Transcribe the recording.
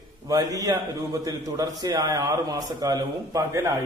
വലിയ രൂപത്തിൽ തുടർച്ചയായ 6 മാസക്കാലവും പകലായി.